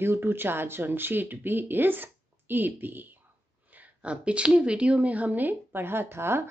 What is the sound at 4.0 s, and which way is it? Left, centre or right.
A woman's voice, centre.